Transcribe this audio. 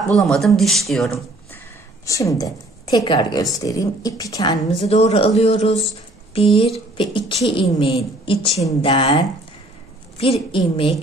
Bulamadım, diş diyorum. Şimdi tekrar göstereyim. İpi kendimize doğru alıyoruz. 1 ve 2 ilmeğin içinden bir ilmek.